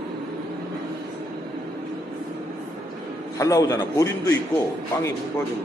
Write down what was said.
잘 나오잖아. 보림도 있고 빵이 펑 빠지고.